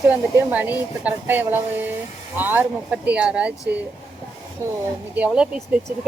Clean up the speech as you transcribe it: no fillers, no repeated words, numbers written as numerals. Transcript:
வந்துட்டு மணி இப்போ கரெக்டாக எவ்வளவு? 6:36 ஆச்சு. ஸோ இன்னைக்கு எவ்வளோ பீஸ் தைச்சிருக்கேன்?